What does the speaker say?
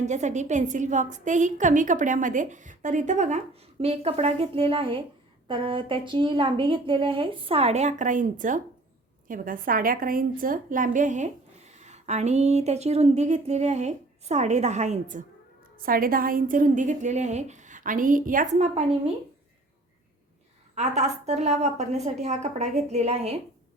त्यांच्यासाठी pencil box, तेही कमी कपड्यामध्ये. तर इथं बघा, मी एक कपडा घेतलेला आहे. तर त्याची लांबी घेतलेली आहे 11.5 इंच. हे बघा, 11.5 इंच लांबी आहे आणि त्याची रुंदी घेतलेली आहे 10.5 इंच. 10.5 इंच रुंदी घेतलेली आहे आणि याच मापाने मी आत अस्तरला वापरण्यासाठी हा कपडा घेतलेला आहे.